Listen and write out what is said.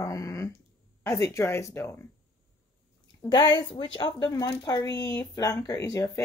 as it dries down. Guys, which of the Mon Paris flanker is your